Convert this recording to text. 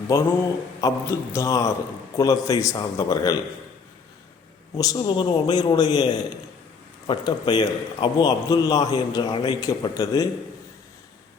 பனு அப்துத்தார் குலத்தை சார்ந்தவர்கள். முஸ்அப் இப்னு உமைருடைய பட்டப்பெயர் அபு அப்துல்லாஹ் என்று அழைக்கப்பட்டது.